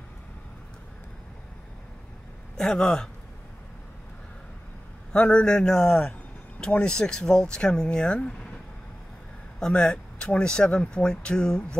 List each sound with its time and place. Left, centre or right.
2.5 s speech: centre
5.1 s speech: centre
9.6 s speech: centre